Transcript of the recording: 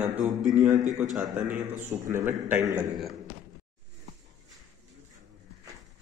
धूप भी नहीं आती, कुछ आता नहीं है, तो सूखने में टाइम लगेगा।